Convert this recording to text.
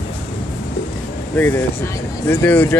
Look at this. This dude.